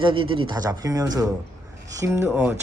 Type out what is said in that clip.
자리들이 다 잡히면서.